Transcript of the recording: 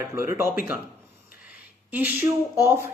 ആയിട്ടുള്ള ഒരു ടോപ്പിക്കാണ്. Issue of